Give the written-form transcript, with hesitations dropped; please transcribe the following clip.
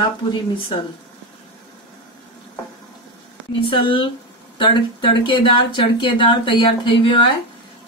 कोल्हापुरी मिसल। मिसल तड़केदार चड़केदार तैयार थी वियो आहे।